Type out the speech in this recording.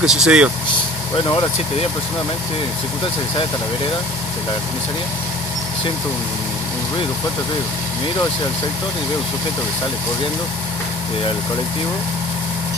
¿Qué sucedió? Bueno, ahora 7 días aproximadamente, en circunstancias que sale hasta la vereda de la comisaría, siento un ruido, un fuerte ruido. Miro hacia el sector y veo un sujeto que sale corriendo al colectivo.